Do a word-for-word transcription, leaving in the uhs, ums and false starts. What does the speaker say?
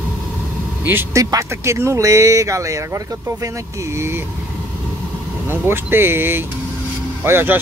Ixi, tem pasta que ele não lê, galera. Agora que eu tô vendo aqui. Eu não gostei. Olha, Jorge.